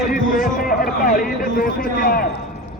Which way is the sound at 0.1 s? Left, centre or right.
Left.